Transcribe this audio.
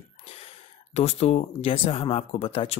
दोस्तों, जैसा हम आपको बता चुके।